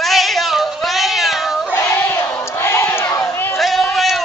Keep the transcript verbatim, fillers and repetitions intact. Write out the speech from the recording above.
Way-oh, way-oh. Way-oh, way-oh.